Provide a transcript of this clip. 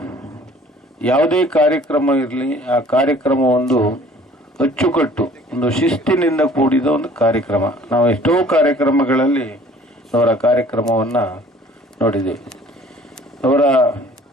ಯಾವುದೇ ಕಾರ್ಯಕ್ರಮ ಇರಲಿ, ಆ ಕಾರ್ಯಕ್ರಮ ಒಂದು ಅಚ್ಚುಕಟ್ಟು, ಒಂದು ಶಿಸ್ತಿನಿಂದ ಕೂಡಿದ ಒಂದು ಕಾರ್ಯಕ್ರಮ. ನಾವು ಎಷ್ಟೋ ಕಾರ್ಯಕ್ರಮಗಳಲ್ಲಿ ಅವರ ಕಾರ್ಯಕ್ರಮವನ್ನು ನೋಡಿದ್ದೇವೆ. ಅವರ.